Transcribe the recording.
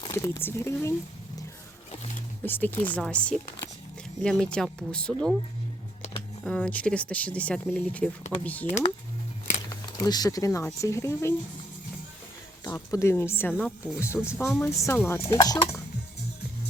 30 гривень. Ось такий засіб для миття посуду. 460 мл об'єм, лише 13 гривень. Так, подивимося на посуд з вами. Салатничок.